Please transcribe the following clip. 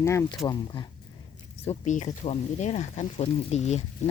น้ำท่วมค่ะ ซุปีก็ท่วมอยู่เด้ล่ะคันฝนดี